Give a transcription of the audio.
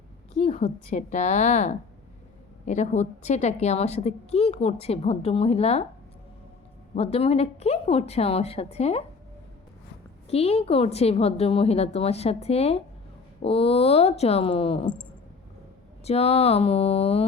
কি হচ্ছে এটা? এটা হচ্ছেটা কি? আমার সাথে কি করছে ভদ্রমহিলা? ভদ্রমহিলা কি করছে আমার সাথে? কি করছে ভদ্রমহিলা তোমার সাথে? ও চমু, চমু।